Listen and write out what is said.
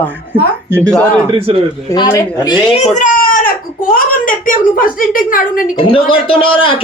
ఆ? ఎన్నిసార్లు ఎంట్రీ ఇస్తారు? అరే, అరే, please రా, నాకు కోపం తెప్పియకు. నువ్వు ఫస్ట్ ఇంటికి నాడు, నేను నీకు ఎందుకు కొడుతున్నావురా?